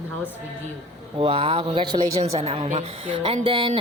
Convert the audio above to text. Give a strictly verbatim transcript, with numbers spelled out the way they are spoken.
In-house review. Wow, congratulations ana, ma'am. Thank you. And then.